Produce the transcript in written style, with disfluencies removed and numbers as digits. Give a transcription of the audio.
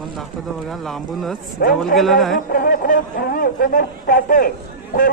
दाखवतो बघा लांबूनच, जवळ गेलो नाही.